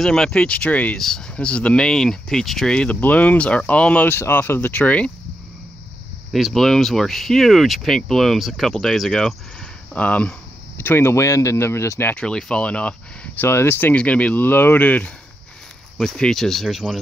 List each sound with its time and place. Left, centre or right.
0.0 s speech: centre
0.9 s speech: centre
6.3 s speech: centre
9.9 s speech: centre
10.8 s speech: left
12.2 s speech: centre
13.5 s speech: left
13.9 s speech: centre
16.0 s speech: centre